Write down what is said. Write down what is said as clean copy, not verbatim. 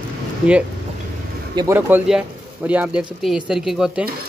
ये पूरा खोल दिया है और ये आप देख सकते हैं इस तरीके के होते हैं।